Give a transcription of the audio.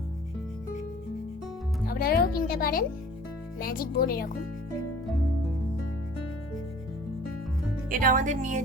আপনারাও কিনতে পারেন ম্যাজিক বোর্ড এরকম। এটা আমাদের নিয়ে।